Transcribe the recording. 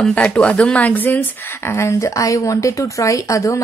Compared to other magazines, and I wanted to try other.